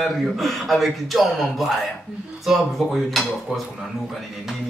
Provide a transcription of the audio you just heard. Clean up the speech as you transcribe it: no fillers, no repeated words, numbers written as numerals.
Amekichoma mbaya. So hapo hivyo kwa hiyo nyumba, of course kuna nuka nini nini.